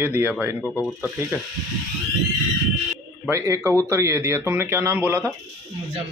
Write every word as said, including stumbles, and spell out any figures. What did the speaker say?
ये दिया भाई इनको कबूतर, ठीक है भाई। एक कबूतर ये दिया, तुमने क्या नाम बोला था?